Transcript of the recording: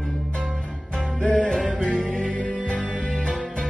De mí.